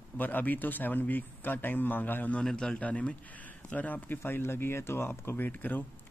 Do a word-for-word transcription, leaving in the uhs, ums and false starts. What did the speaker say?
पर अभी तो सेवन वीक का टाइम मांगा है उन्होंने रिजल्ट आने में। अगर आपकी फ़ाइल लगी है तो आपको वेट करो।